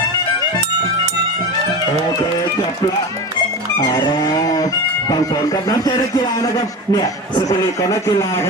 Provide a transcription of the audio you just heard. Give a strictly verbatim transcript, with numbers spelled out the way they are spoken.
โอเคจบละ อ่ารอฟังผลครับน้ำใจนักกีฬานะครับ เนี่ยสปิริตของนักกีฬาครับ